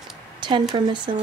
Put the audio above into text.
10 for miscellaneous.